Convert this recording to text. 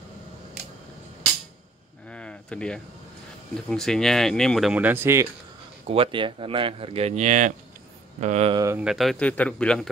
Nah, itu dia. Ini fungsinya. Ini mudah-mudahan sih kuat ya, karena harganya nggak tahu itu terbilang.